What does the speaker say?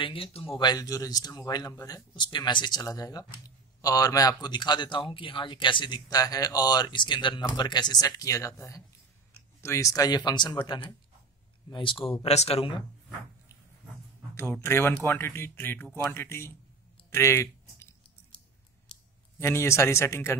करेंगे तो मोबाइल जो register mobile number है उस पर मैसेज चला जाएगा। और मैं आपको दिखा देता हूँ कि हाँ ये कैसे दिखता है और इसके अंदर नंबर कैसे सेट किया जाता है। तो इसका ये फंक्शन बटन है, मैं इसको प्रेस करूँगा तो tray 1 quantity, tray 2 quantity, tray, यानी ये सारी सेटिंग करनी।